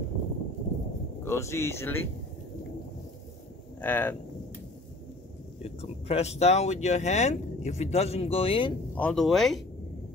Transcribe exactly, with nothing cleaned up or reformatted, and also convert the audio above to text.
Goes easily, and you can press down with your hand. If it doesn't go in all the way,